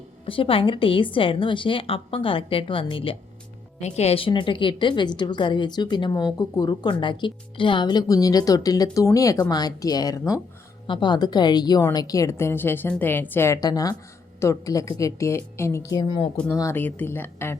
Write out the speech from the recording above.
പക്ഷേ ഭയങ്കര ടേസ്റ്റായിരുന്നു. പക്ഷേ അപ്പം കറക്റ്റായിട്ട് വന്നില്ല. പിന്നെ കാഷ്യൂനട്ടൊക്കെ ഇട്ട് വെജിറ്റബിൾ കറി വെച്ചു. പിന്നെ മോക്ക് കുറുക്കുണ്ടാക്കി. രാവിലെ കുഞ്ഞിന്റെ തൊട്ടിലിന്റെ തുണിയൊക്കെ മാറ്റിയായിരുന്നു. അപ്പോൾ അത് കഴുകി ഉണക്കി എടുത്തതിന് ശേഷം ചേട്ടനാ തൊട്ടിലൊക്കെ കെട്ടിയ. എനിക്ക് മോക്കൊന്നും അറിയത്തില്ല.